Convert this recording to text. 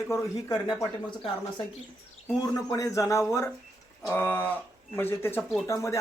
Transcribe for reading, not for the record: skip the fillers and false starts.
ही करण्यापाठीमागचं कारण असं आहे की पूर्णपणे जनावर म्हणजे त्याच्या पोटामध्ये.